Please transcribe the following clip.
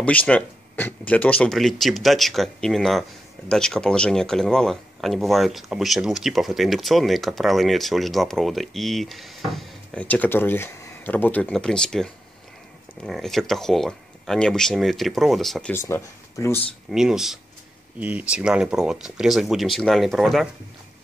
Обычно для того, чтобы определить тип датчика, именно датчика положения коленвала, они бывают обычно двух типов. Это индукционные, как правило, имеют всего лишь два провода, и те, которые работают на принципе эффекта Холла. Они обычно имеют три провода, соответственно, плюс, минус и сигнальный провод. Резать будем сигнальные провода.